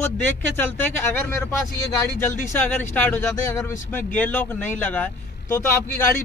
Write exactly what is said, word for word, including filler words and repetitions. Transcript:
वो देख के चलते हैं कि अगर मेरे पास ये गाड़ी जल्दी से अगर स्टार्ट हो जाती है, अगर इसमें गियर लॉक नहीं लगा है तो तो आपकी गाड़ी।